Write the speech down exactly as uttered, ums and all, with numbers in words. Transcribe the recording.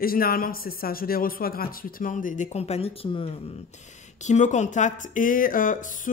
Et généralement, c'est ça. Je les reçois gratuitement des, des compagnies qui me, qui me contactent. Et euh, ce